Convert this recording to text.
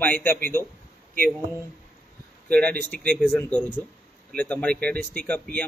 માહિતી આપી દઉં કે હું ખેડા ડિસ્ટ્રિક્ટ રિપ્રેઝન્ટ કરું છું, એટલે તમારી ખેડા ડિસ્ટ્રિક્ટ પીએમ.